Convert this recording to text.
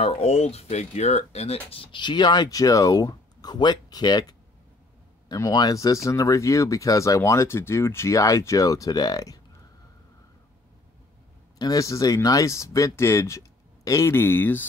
Our old figure, and it's G.I. Joe Quick Kick. And why is this in the review? Because I wanted to do G.I. Joe today. And this is a nice vintage 80s.